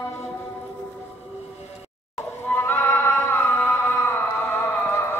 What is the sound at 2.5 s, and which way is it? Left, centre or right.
Music, left.